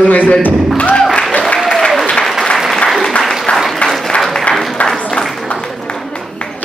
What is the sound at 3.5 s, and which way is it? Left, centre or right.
Applause, centre.